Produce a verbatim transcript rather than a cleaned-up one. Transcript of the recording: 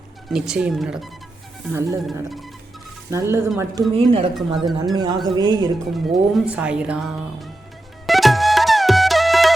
நிச்சயம் நடக்கும். நல்லது நடக்கும். நல்லது மட்டுமே நடக்கும். அது நன்மையாகவே இருக்கும். ஓம் சாய்ராம்.